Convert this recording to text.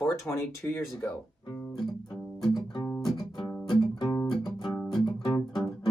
420 2 years ago.